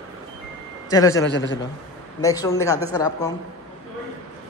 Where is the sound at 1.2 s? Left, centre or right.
Left.